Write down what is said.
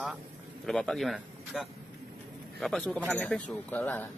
Kalau Bapak gimana? Suka. Bapak suka makan tempe? Suka lah.